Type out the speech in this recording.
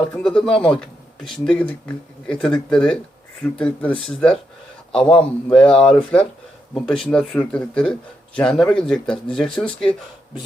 Farkındadır ama peşinde getirdikleri, sürükledikleri sizler, avam veya arifler, bunun peşinden sürükledikleri cehenneme gidecekler. Diyeceksiniz ki biz